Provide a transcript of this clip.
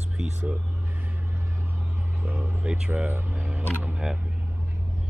Piece up. So they tried, man. I'm happy.